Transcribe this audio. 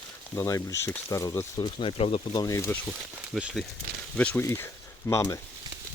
Do najbliższych starożyt, z których najprawdopodobniej wyszły ich mamy.